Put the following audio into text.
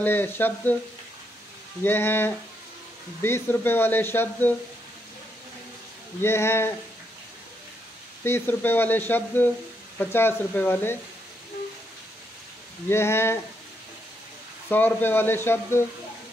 वाले शब्द, ये हैं 20 रुपये वाले शब्द, ये हैं 30 रुपये वाले शब्द, 50 रुपये वाले, ये हैं 100 रुपये वाले शब्द।